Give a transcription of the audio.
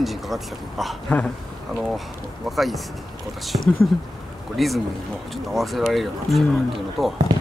ンジンかかってきたというか、若い子たち、こうリズムにもちょっと合わせられるようになってきたかなっていうのと。